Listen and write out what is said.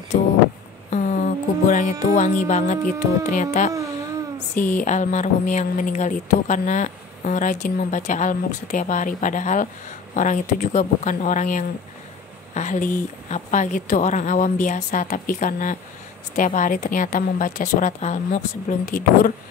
Itu kuburannya tuh wangi banget gitu. Ternyata si almarhum yang meninggal itu karena rajin membaca Al-Mulk setiap hari, padahal orang itu juga bukan orang yang ahli apa gitu, orang awam biasa, tapi karena setiap hari ternyata membaca surat Al-Mulk sebelum tidur,